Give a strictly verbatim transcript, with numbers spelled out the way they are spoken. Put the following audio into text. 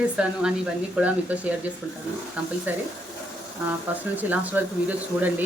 చేస్తాను అని ఇవన్నీ కూడా మీతో షేర్ చేసుకుంటాను కంపల్సరీ. ఫస్ట్ నుంచి లాస్ట్ వరకు వీడియో చూడండి.